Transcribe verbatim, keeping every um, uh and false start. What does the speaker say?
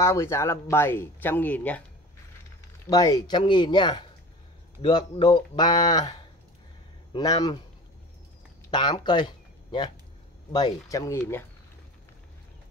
Với giá là bảy trăm nghìn nha. bảy trăm nghìn nha. Được độ ba năm tám cây nha. bảy trăm nghìn nha.